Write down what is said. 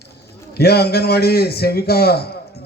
या अंगणवाडी सेविका.